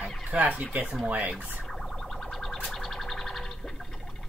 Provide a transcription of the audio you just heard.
I could actually get some more eggs.